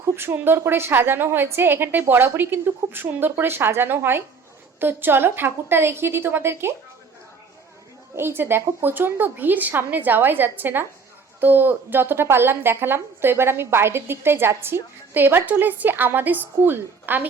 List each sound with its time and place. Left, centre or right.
0.2 s a woman's voice: right
8.1 s a woman's voice: right